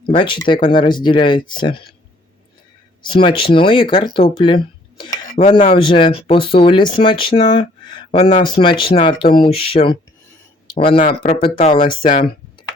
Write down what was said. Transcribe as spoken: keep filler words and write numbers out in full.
Бачите, як вона розділяється? Смачної картоплі. Вона вже по солі смачна. Вона смачна, тому що вона пропиталася.